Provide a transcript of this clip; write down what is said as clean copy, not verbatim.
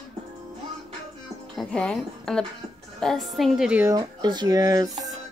Okay, and the best thing to do is use